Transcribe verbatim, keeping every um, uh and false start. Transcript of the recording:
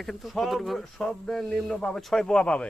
দেখেন তো সব কতটুকু হবে? সব নিম্ন পাবে ছয় পোয়া পাবে।